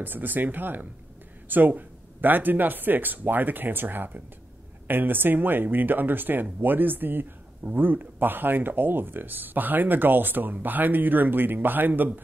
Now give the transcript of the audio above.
At the same time. So that did not fix why the cancer happened. And in the same way, we need to understand what is the root behind all of this. Behind the gallstone, behind the uterine bleeding, behind the